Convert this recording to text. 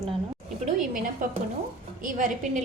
ఇప్పుడు ఈ మినపప్పును ఈ వరిపిండి.